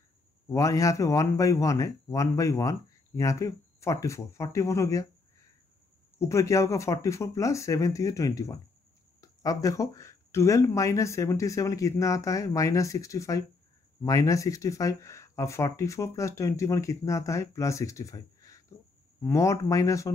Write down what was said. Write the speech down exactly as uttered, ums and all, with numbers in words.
One यहाँ पे one by one है, one by one, यहाँ पे forty four, forty four हो गया। ऊपर क्या होगा? Forty four plus seven three twenty one. अब देखो, twelve minus seventy seven कितना आता है? Minus sixty five, minus sixty five. और forty four plus twenty one कितना आता है? Plus sixty five. तो mod minus one.